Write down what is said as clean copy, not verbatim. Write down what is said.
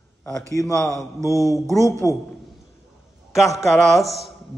Aqui no grupo Carcarás.